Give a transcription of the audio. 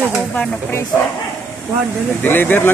Uban na presyo. Deliver lang.